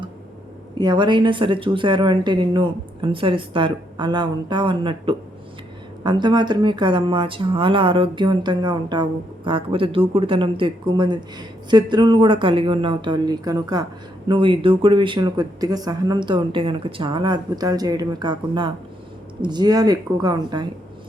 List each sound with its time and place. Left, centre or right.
0.8 s a woman's voice: centre